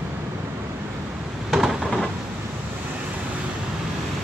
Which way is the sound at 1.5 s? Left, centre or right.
Centre.